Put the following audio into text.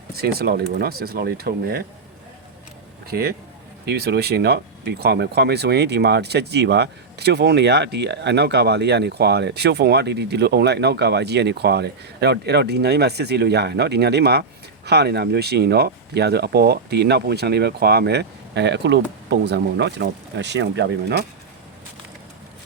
SIM slot လေးပေါ့နော်။ SIM slot လေးထုတ်မယ်။ Okay ပြီးပြီဆိုလို့ရှိရင်တော့ဒီခွာမယ်ခွာမယ်ဆိုရင်ဒီမှာတစ်ချက်ကြည့်ပါ။တချို့ဖုန်းတွေကဒီအနောက်ကဘာလေးကနေခွာရတယ်တချို့ဖုန်းကဒီလိုအုံလိုက်အနောက်ကဘာကြီးကနေခွာရတယ်အဲ့တော့ဒီနားလေးမှာစစ်ဆေးလို့ရတယ်နော်ဒီနားလေးမှာဟနေတာမျိုးရှိရင်တော့ဒီဟာဆိုအပေါ်ဒီအနောက်ပုံချမ်းလေးပဲခွာရမယ်အဲအခုလိုပုံစံပေါ့နော်ကျွန်တော်ရှင်းအောင်ပြပေးမယ်နော်။